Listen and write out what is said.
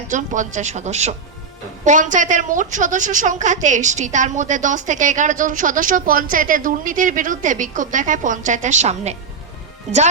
একজন পঞ্চায়েত সদস্য। পঞ্চায়েতের মোট সদস্য সংখ্যা 23টি, তার মধ্যে 10 থেকে 11 জন সদস্য পঞ্চায়েতের দুর্নীতির বিরুদ্ধে বিক্ষোভ দেখায় পঞ্চায়েতের সামনে। যা।